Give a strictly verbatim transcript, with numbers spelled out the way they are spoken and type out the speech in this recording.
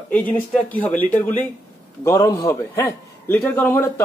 এই জিনিসটা কি হবে, লিটারগুলি গরম হবে। হ্যাঁ, লিটার গরম হলে।